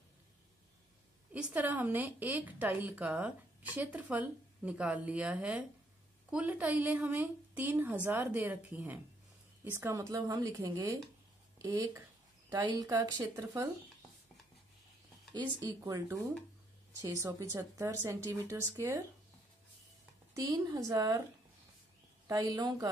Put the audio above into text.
इस तरह हमने एक टाइल का क्षेत्रफल निकाल लिया है। कुल टाइलें हमें 3000 दे रखी हैं। इसका मतलब हम लिखेंगे एक टाइल का क्षेत्रफल is equal to 675 centimetre square, 3000 टाइलों का।